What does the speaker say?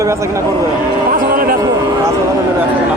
বেচা কিনা করবে? 5,000 বেচবো। 5,000 হলে বেচা কিনা।